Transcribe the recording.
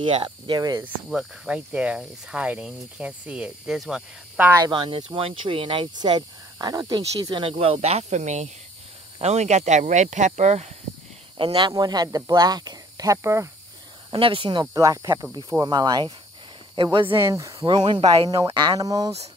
Yeah, there is. Look, right there. It's hiding. You can't see it. There's one. 5 on this one tree. And I said, I don't think she's going to grow back for me. I only got that red pepper. And that one had the black pepper. I've never seen no black pepper before in my life. It wasn't ruined by no animals.